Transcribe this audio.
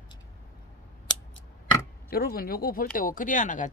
여러분 요거 볼 때 워커리아나 같죠?